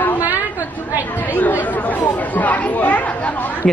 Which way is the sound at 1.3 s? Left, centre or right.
Left.